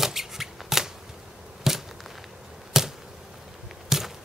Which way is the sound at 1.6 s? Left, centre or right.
Centre.